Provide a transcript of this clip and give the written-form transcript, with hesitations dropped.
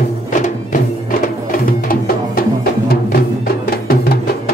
(no speech)